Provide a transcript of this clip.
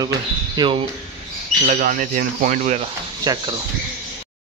ये लगाने थे हमने पॉइंट वगैरह, चेक करो।